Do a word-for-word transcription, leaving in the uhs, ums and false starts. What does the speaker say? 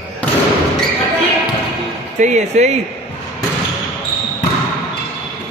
सही है, सही।